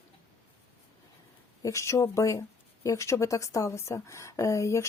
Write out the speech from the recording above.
Якщо би так сталося, якщо